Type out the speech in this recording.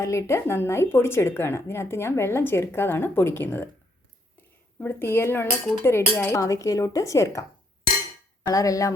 അതിലിട്ട് നന്നായി പൊടിച്ചെടുക്കുകയാണ്. ഇതിനകത്ത് ഞാൻ വെള്ളം ചേർക്കാതാണ് പൊടിക്കുന്നത്. നമ്മുടെ തീയലിനുള്ള കൂട്ട് റെഡിയായി. പാവയ്ക്കയിലോട്ട് ചേർക്കാം. കളറെല്ലാം.